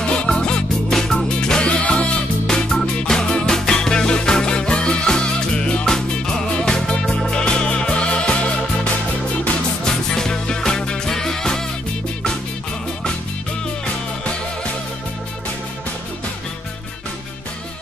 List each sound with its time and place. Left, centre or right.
0.5 s music: centre
2.4 s music: centre
10.1 s music: centre